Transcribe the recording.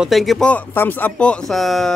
Thank you po. Thumbs up po sa